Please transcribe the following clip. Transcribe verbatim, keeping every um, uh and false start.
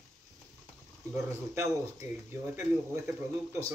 Los resultados que yo he tenido con este producto son